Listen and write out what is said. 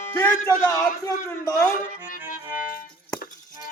Keechaka అగ్రజుండా.